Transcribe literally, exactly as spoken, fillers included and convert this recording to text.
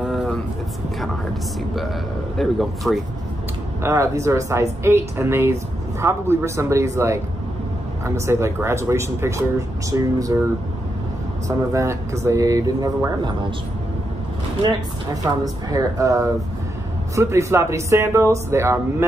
Um, it's kind of hard to see, but there we go, free. Uh, these are a size eight, and these probably were somebody's, like, I'm gonna say like graduation picture shoes or some event, because they didn't ever wear them that much. Next, I found this pair of flippity floppity sandals. They are